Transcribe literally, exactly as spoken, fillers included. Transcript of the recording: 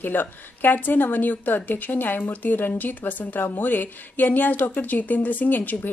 केलं. कॅटचे नवनियुक्त अध्यक्ष न्यायमूर्ती रणजित वसंतराव मोरे यांनी आज डॉ जितेंद्र सिंग यांची भेट.